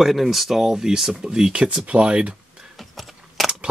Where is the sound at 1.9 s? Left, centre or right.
Right.